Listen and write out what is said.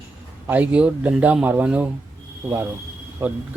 આવી ગયો દંડા મારવાનો વારો.